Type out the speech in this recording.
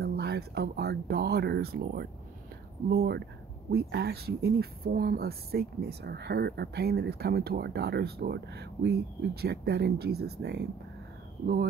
The lives of our daughters, Lord. Lord, we ask you any form of sickness or hurt or pain that is coming to our daughters, Lord, we reject that in Jesus' name. Lord,